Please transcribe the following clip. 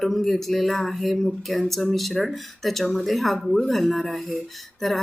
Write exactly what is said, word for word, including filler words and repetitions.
करून घेतलेला आहे मुटक्यांचं मिश्रण, त्याच्यामध्ये हा गूळ घालणार आहे. तर.